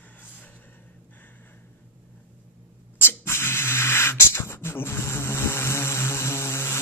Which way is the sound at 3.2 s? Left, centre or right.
Left.